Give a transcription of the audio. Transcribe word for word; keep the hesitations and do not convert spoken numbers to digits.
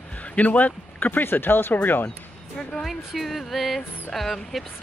You know what? Caprisa, tell us where we're going. We're going to this um, hipster